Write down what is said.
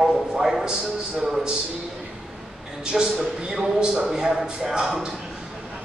All the viruses that are at sea and just the beetles that we haven't found.